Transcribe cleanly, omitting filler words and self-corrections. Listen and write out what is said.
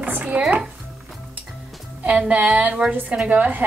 Here. And then we're just gonna go ahead.